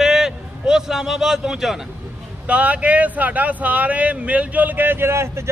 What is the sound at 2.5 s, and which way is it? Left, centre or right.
A man's voice, centre.